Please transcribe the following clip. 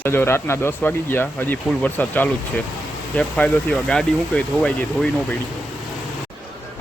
જો રાતના 10 વાગી ગયા, હજી ફૂલ વરસાદ ચાલુ જ છે. એક ફાયદો થયો, ગાડી હું કઈ ધોવાઈ ગઈ, ધોઈ ન પડી.